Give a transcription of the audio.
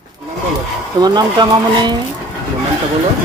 তোমার নামটা মামনি? তোমার নামটা বলো।